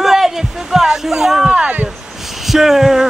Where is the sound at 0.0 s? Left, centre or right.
Centre.